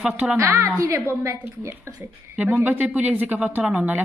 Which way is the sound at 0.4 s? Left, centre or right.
Right.